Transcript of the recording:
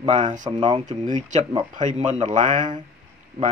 បាទសំណងជំងឺចិត្ត20ម៉ឺនដុល្លារ។